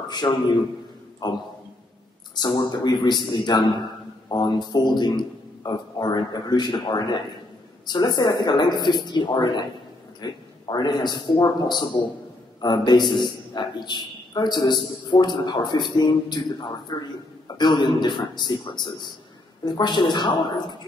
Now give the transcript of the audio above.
I've shown you some work that we've recently done on folding of RNA, evolution of RNA. So let's say I take a length 15 RNA. Okay? RNA has four possible bases at each part. So there's 4 to the power 15, 2 to the power 30, a billion different sequences. And the question is, how on earth could you